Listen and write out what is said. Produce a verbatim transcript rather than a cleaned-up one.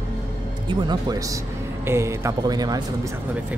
Y bueno, pues eh, tampoco viene mal echar un vistazo de vez en